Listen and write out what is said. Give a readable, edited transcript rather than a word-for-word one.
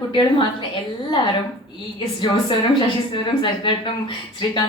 കുട്ടികൾ മാത്രമല്ല, എല്ലാവരും ഈ ജോസ് സാറും ശശി സാറും സജിതേട്ടനും ശ്രീകാന്ത്.